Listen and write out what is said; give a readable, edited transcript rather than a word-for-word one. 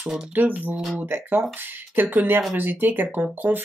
Autour de vous, d'accord? Quelques nervosités, quelques